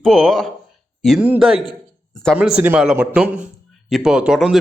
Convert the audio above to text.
இப்போது இந்த தமிழ் சினிமாவில் மட்டும் இப்போது தொடர்ந்து.